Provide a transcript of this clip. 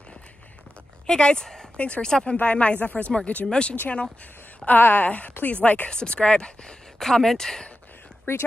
Hey guys, thanks for stopping by my Zephyr's Mortgage in Motion channel. Please like, subscribe, comment, reach